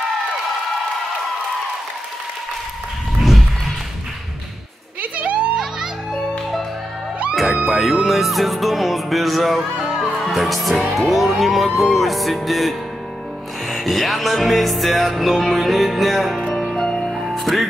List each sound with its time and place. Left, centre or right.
3.2 s run: centre
5.1 s a sound: right
6.1 s music: centre
7.7 s music: centre
10.1 s speech: centre
11.0 s music: centre
16.3 s music: centre
17.1 s music: centre